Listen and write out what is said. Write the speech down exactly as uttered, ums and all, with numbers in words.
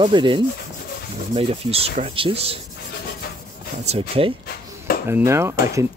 Rub it in. I've made a few scratches. That's okay. And now I can